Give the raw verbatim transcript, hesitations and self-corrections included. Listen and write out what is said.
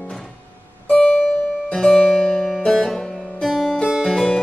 (no speech)